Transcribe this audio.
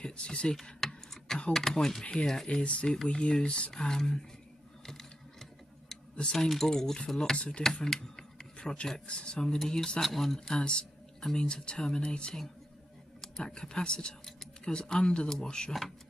You see, the whole point here is that we use the same board for lots of different projects. So I'm going to use that one as a means of terminating that capacitor. It goes under the washer.